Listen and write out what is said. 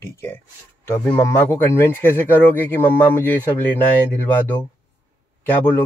ठीक है, तो अभी मम्मा को कन्विंस कैसे करोगे कि मम्मा मुझे ये सब लेना है, दिलवा दो, क्या बोलोगे?